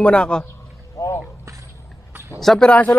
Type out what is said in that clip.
Muna ako. Oo. Isang piraso.